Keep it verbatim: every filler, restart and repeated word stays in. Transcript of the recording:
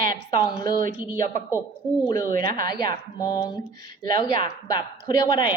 อบส่องเลยทีเดียวประกบคู่เลยนะคะ อยากมองแล้วอยากแบบเขาเรียกว่าอะไร